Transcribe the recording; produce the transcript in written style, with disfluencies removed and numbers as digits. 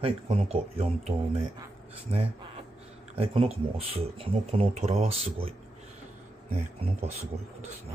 はい、この子4頭目ですね。はい、この子もオス。この子の虎はすごい。ね、この子はすごい子ですね。